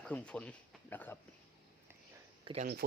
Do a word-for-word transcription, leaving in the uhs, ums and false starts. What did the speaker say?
ครึ้มฝนนะครับ ก็ยังฝน